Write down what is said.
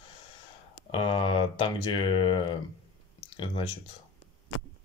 Там, где, значит,